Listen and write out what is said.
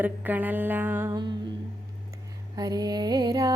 പിതൃക്കളെല്ലാം. ഹരേ.